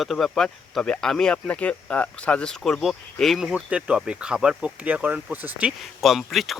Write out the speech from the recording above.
ব্যাপার। তবে আমি আপনাকে সাজেস্ট করব এই মুহূর্তে টবে খাবার প্রক্রিয়াকরণ প্রসেসটি কমপ্লিট।